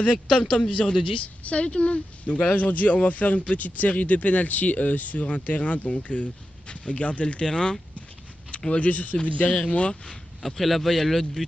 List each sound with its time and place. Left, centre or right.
0.0 s a man's voice: left
8.5 s a sound: centre
8.7 s speech: left
10.4 s speech: centre